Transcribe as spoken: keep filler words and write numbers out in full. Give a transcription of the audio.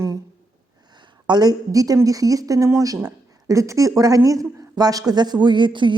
Але дітям їх їсти не можна. Людський організм важко засвоює цю їжу.